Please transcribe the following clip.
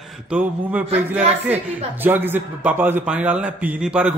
तो मुंह में पेन किलर रख के जग से पापा से पानी डालना है, पी नहीं पा रहे।